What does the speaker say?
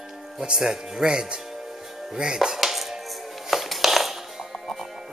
What's that? Red. Red.